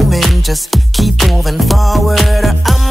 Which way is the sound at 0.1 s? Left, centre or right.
Centre.